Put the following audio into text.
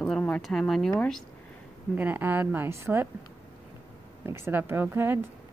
A little more time on yours. I'm going to add my slip. Mix it up real good.